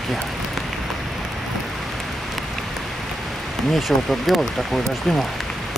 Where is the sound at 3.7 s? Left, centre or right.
Centre.